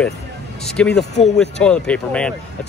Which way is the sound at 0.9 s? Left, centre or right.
Left.